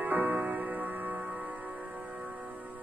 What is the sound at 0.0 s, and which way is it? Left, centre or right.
Music, right.